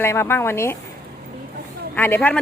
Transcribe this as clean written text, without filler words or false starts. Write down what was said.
อะไรมาบ้างวันนี้ เดี๋ยวแพทย์มา